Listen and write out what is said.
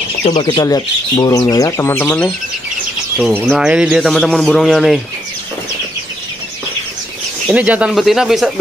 Coba kita lihat burungnya ya teman-teman nih. Tuh, nah ini dia teman-teman burungnya nih. Ini jantan betina bisa.